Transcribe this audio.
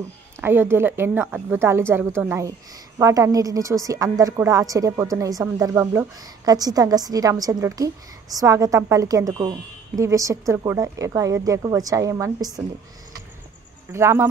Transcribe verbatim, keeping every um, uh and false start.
అయోధ్యలో ఎన్నో అద్భుతాలు జరుగుతున్నాయి. వాటన్నిటిని చూసి అందరు కూడా ఆశ్చర్యపోతున్న ఈ సందర్భంలో ఖచ్చితంగా శ్రీరామచంద్రుడికి స్వాగతం పలికేందుకు దివ్యశక్తులు కూడా అయోధ్యకు వచ్చాయేమో అనిపిస్తుంది. రామ.